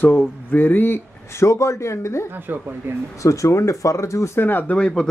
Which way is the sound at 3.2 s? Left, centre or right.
Left.